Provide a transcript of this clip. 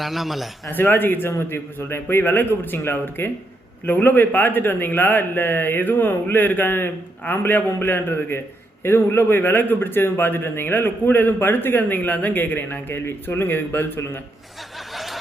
அண்ணாமலை. நான் சிவாஜி கிருஷ்ணமூர்த்தி இப்போ சொல்கிறேன். போய் விளக்கு பிடிச்சிங்களா அவருக்கு? இல்லை உள்ளே போய் பார்த்துட்டு வந்தீங்களா? இல்லை எதுவும் உள்ளே இருக்கான்னு ஆம்பளையா பொம்பளையான்றதுக்கு எதுவும் உள்ளே போய் விளக்கு பிடிச்சதும் பார்த்துட்டு வந்தீங்களா? இல்லை கூட எதுவும் படுத்துக்க இருந்தீங்களான்னு தான் கேட்குறேன் நான் கேள்வி. சொல்லுங்கள், இதுக்கு பதில் சொல்லுங்கள்.